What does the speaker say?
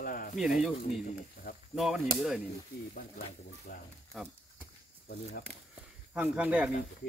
มีอันนี้อยู่นี่ นี่ นะครับ หน่อมันหีบอยู่เลยนี่ อยู่ที่บ้านกลางตำบลกลาง ครับ วันนี้ครับ ครั้งแรกนี่